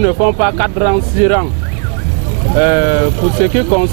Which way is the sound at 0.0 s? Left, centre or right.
Centre.